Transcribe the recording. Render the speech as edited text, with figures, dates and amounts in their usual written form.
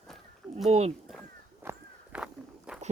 뭐.